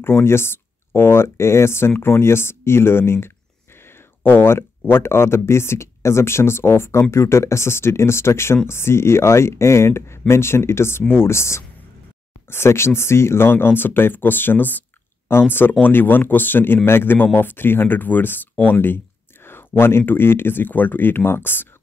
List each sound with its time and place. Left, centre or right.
0.0 s speech: left